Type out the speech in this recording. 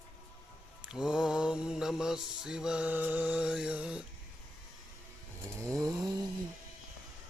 ఓం నమ శివాయ. ఓం.